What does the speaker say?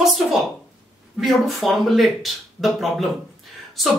First of all, we have to formulate the problem. So